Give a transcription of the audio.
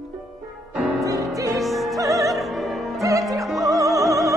Til Dichter, til.